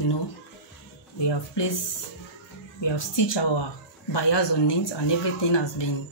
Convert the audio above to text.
You know, we have stitched our bias on it and everything has been.